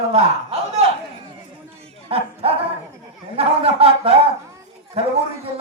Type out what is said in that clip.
ಹೌದು. ಇನ್ನೊಂದು ಮಾತ, ಕಲಬುರಗಿ ಜಿಲ್ಲಾ.